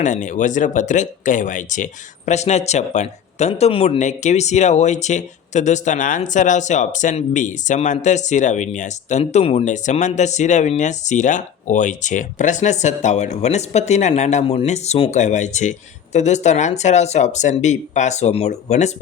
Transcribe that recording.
ને વજ્રપત્ર કહેવાય છે. પ્રશ્ન 56, તંતુ મૂળને કેવી શિરા હોય છે? તો દોસ્તો, આન્સર આવશે ઓપ્શન બી, સમાંતર શિરા વિન્યાસ. તંતુ મૂળને સમાંતર શિરા વિન્યાસ શિરા હોય છે. પ્રશ્ન 57, વનસ્પતિના નાના મૂળને શું કહેવાય છે? તો દોસ્તો, આન્સર આવશે ઓપ્શન બી, પાર્શ્વમૂળ. વનસ્પતિ.